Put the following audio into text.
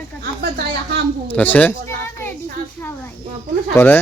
তাসে পরে।